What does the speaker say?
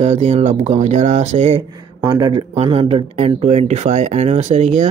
තියෙන ලබුගම ජලාශයේ 125 anniversary කියලා.